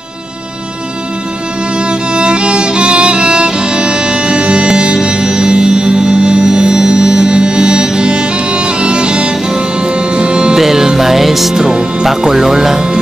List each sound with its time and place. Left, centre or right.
1.8 s music: right
10.6 s music: centre
11.5 s music: right